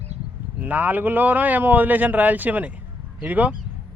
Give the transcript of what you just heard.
4లోనో ఏమో వదిలేసాను రాయలసీమని. ఇదిగో.